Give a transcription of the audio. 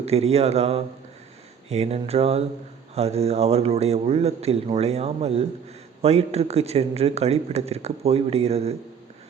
தெரியாதா? ஏனென்றால் அது அவர்களுடைய உள்ளத்தில் நுழையாமல் வயிற்றுக்குச் சென்று கழிப்பிடத்திற்கு போய்விடுகிறது.